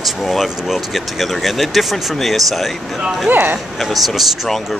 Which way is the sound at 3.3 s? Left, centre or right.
Right.